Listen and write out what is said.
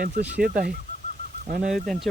त्यांचं शेत आहे आणि त्यांच्या.